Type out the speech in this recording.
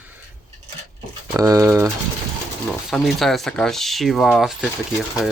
No, samica jest taka siwa, z tych takich.